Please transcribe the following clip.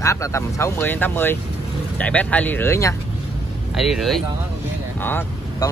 Áp là tầm 60 đến 80. Chạy bét 2,5 ly nha. 2,5 ly. Đó. Con.